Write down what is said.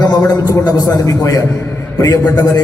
അവിടെ വെച്ചുകൊണ്ട് അവസാനിപ്പിക്കുകയാണ്. പ്രിയപ്പെട്ടവരെ.